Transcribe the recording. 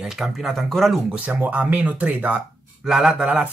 Il campionato è ancora lungo, siamo a meno 3 dalla Lazio.